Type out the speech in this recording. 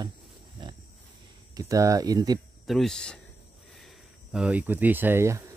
Kita intip terus, ikuti saya ya.